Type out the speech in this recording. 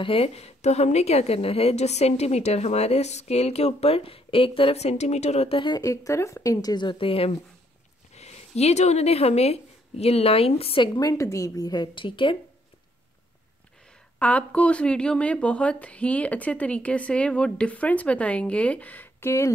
है। तो हमने क्या करना है, जो सेंटीमीटर हमारे स्केल के ऊपर एक तरफ सेंटीमीटर होता है, एक तरफ इंचेस होते हैं। ये जो उन्होंने हमें ये लाइन सेगमेंट दी हुई है, ठीक है, आपको उस वीडियो में बहुत ही अच्छे तरीके से वो डिफरेंस बताएंगे कि।